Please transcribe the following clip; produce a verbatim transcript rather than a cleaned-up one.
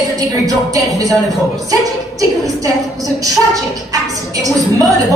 Cedric Diggory dropped dead of his own accord. Cedric Diggory's death was a tragic accident. It was murder.